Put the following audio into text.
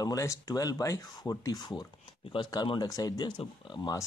Formula is 12 by 44, because carbon dioxide there, so mass.